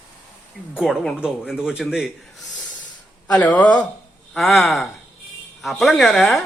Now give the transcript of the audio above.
గొడవ ఉండదు, ఎందుకు వచ్చింది? హలో, అప్పలం గారా?